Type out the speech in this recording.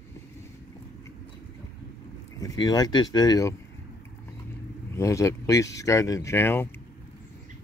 If you like this video, please subscribe to the channel.